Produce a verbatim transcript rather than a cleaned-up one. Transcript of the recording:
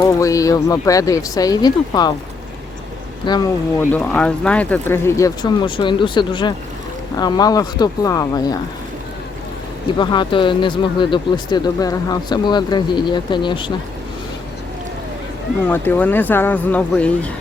І в мопеди, і все. І він упав прямо в воду. А знаєте, трагедія в чому, що індуси дуже а, мало хто плаває. І багато не змогли доплисти до берега. Це була трагедія, звісно. От, і вони зараз новий.